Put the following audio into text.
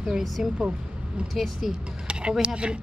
Very simple and tasty. But we have an